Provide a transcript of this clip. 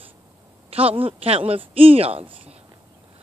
Countless, countless eons.